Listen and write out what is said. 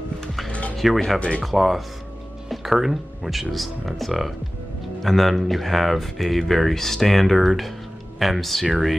Here we have a cloth curtain, which is, and then you have a very standard M-Series.